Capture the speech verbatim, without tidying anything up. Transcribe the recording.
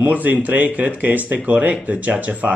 Mulți dintre ei cred că este corect ceea ce fac.